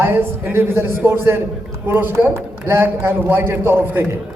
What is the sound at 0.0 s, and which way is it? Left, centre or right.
A man's voice, right.